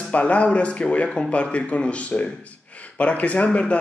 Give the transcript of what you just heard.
Palabras que voy a compartir con ustedes, para que sean verdaderas.